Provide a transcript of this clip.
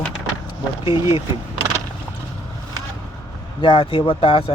บทที่ 20 Yā devatā.